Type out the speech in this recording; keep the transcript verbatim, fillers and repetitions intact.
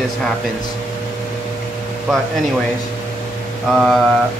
This happens. But anyways, uh,